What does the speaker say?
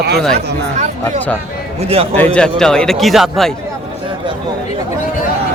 নাই। আচ্ছা, এই যে একটা, এটা কি জাত ভাই?